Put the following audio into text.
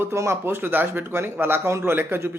ప్రభుత్వం ఆ పోస్టులు దాచిపెట్టుకొని వాళ్ళ అకౌంట్లో లెక్క చూపి.